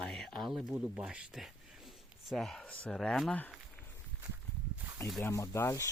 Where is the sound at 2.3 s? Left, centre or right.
Centre.